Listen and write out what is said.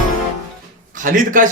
खालिद का.